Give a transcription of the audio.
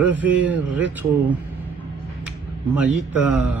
Ve reto mahita.